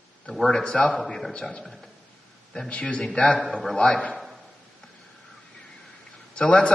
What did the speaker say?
The word itself will be their judgment. Them choosing death over life. So let's